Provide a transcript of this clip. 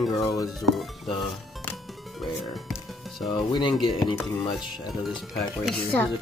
Girl is the rare. So we didn't get anything much out of this pack right here. Here's a